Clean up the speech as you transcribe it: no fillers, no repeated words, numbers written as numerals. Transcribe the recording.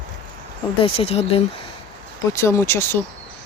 В 10 годин по цьому часу.